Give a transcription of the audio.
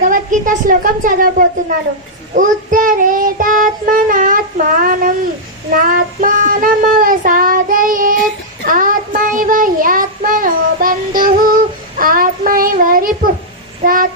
భగవద్గీత శ్లోకం చదవబోతున్నాను. ఉద్ధరేదాత్మనాత్మానం నాత్మానమవసాదయేత్ ఆత్మైవ హ్యాత్మనో బంధుః ఆత్మైవ రిపు.